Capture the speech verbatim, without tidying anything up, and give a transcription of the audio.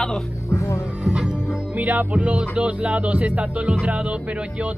Mira por los dos lados, está todo londrado, pero yo.